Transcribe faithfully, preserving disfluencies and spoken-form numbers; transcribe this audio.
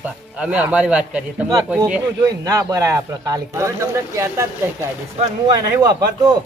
અમે અમારી વાત કરીએ, તમને કોઈ કે કોકનું જોઈ ના બરાય આપણે ખાલી. અમે તમને કહેતા જ નહીં કાયદેસર. પણ હું આ નહીં વાપરતો.